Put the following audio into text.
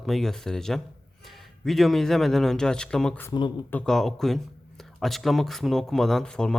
Göstereceğim. Videomu izlemeden önce açıklama kısmını mutlaka okuyun. Açıklama kısmını okumadan format